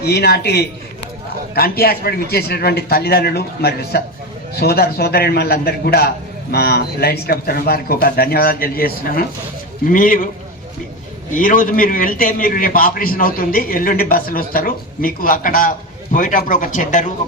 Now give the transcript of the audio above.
ఈనాటి కంటి హాస్పిటల్కి ఇచ్చేసినటువంటి తల్లిదండ్రులు మరియు సోదర సోదరి మళ్ళందరికీ కూడా మా లయన్స్ క్లబ్ తరఫున వారికి ఒక ధన్యవాదాలు తెలియజేస్తున్నాను. మీరు ఈరోజు మీరు వెళ్తే మీరు రేపు ఆపరేషన్ అవుతుంది, ఎల్లుండి బస్సులు వస్తారు. మీకు అక్కడ పోయేటప్పుడు ఒక చెద్దరు.